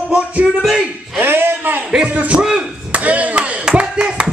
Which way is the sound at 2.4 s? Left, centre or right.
Centre.